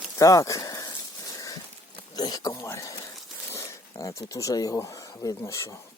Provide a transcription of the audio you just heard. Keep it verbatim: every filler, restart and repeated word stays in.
Так. Дай комар. А тут уже його видно, що.